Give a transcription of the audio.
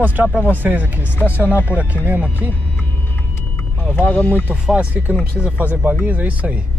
Mostrar pra vocês aqui, estacionar por aqui mesmo aqui. Uma vaga muito fácil aqui que não precisa fazer baliza, é isso aí.